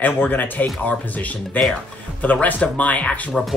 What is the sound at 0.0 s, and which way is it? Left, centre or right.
Speech, left.